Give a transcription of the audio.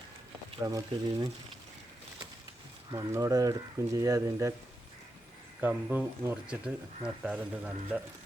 അപ്പോൾ നമുക്കിതിന് മണ്ണോടെ എടുക്കുകയും ചെയ്യാം. അതിന്റെ കമ്പ് മുറിച്ചിട്ട് നട്ടാലുണ്ട് നല്ല.